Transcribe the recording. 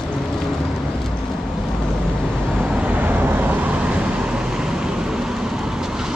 (no speech)